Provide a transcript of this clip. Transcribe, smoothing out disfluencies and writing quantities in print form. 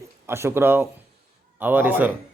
Ashokrao Aware sir.